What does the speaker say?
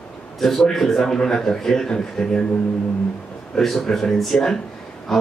Se supone que les daban una tarjeta en la que tenían un precio preferencial.